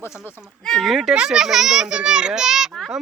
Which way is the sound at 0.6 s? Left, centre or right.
Centre.